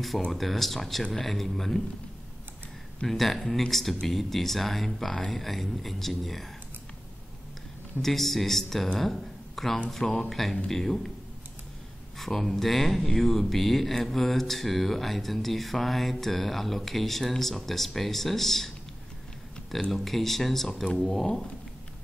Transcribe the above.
For the structural element that needs to be designed by an engineer. This is the ground floor plan view. From there, you will be able to identify the allocations of the spaces, the locations of the wall.